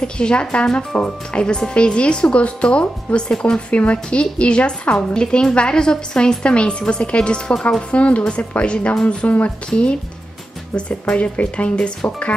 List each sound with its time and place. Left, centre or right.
0.0 s speech: centre